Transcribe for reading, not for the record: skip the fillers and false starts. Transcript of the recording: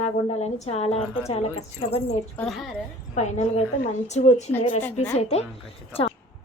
ఉండాలని చాలా అంటే చాలా కష్టపడి నేర్చుకున్నాను. ఫైనల్గా అయితే మంచిగా వచ్చింది రెసిపీస్ అయితే. ఖచ్చితంగా.